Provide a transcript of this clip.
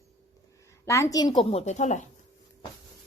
ร้านจีนกบหมดไปเท่าไหร่